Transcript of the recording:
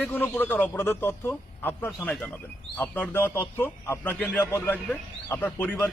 কোনো প্রকার অপরাধের তথ্য আপনার থানায় জানাবেন। আপনার দেওয়া তথ্য আপনাকে নিরাপদ রাখবে, আপনার পরিবার।